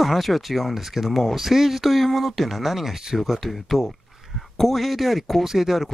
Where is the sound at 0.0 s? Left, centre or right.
Centre.